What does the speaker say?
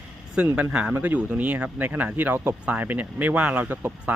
ซึ่งปัญหามันก็อยู่ตรงนี้ครับ ในขณะที่เราตบทรายไปเนี่ย ไม่ว่าเราจะตบทราย